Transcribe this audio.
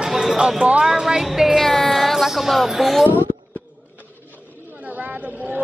A bar right there, like a little bull. You want to ride the bull?